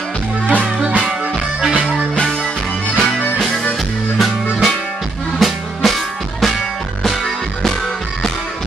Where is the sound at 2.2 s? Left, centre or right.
Centre.